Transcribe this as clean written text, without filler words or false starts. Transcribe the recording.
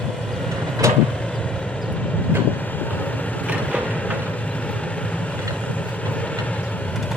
(no speech)